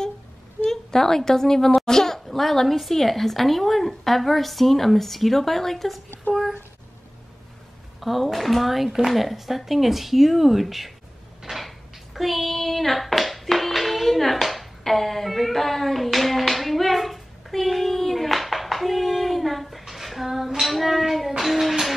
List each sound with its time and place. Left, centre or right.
0.7 s a woman's voice: centre
6.3 s a child's voice: left
8.0 s speech: centre
11.4 s hands: centre
19.9 s child singing: centre